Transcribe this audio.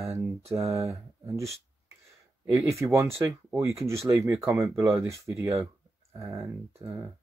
And just, if you want to, or you can just leave me a comment below this video and